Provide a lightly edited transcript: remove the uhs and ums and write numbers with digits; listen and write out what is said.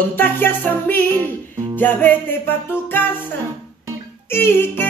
Contagias a mil, ya vete pa' tu casa y que.